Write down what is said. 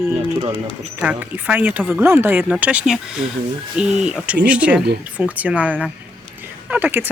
Naturalna podpora. Tak, i fajnie to wygląda jednocześnie i oczywiście funkcjonalne. No takie.